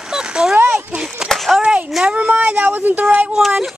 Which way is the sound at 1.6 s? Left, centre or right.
Right.